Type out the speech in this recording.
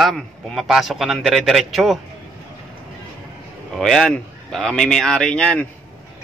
Pumapasok ka ng dire-diretso. O yan, baka may may-ari niyan.